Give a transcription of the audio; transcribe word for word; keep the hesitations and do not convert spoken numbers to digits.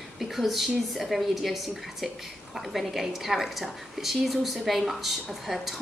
Because she's a very idiosyncratic, quite a renegade character, but she is also very much of her time.